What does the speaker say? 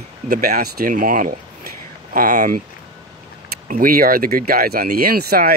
The Bastion model. We are the good guys on the inside.